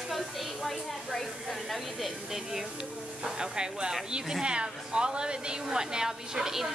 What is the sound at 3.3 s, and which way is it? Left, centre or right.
A woman's voice, centre.